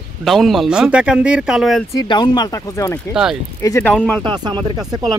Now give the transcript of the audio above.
Down মাল না? সুতাকান্দির কালো এলসি ডাউন মালটা খোঁজে অনেকে। তাই? এই যে ডাউন মালটা আছে আমাদের কাছে, কলা।